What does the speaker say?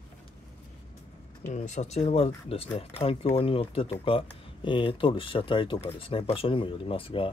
撮影はですね、環境によってとか、撮る被写体とかですね、場所にもよりますが、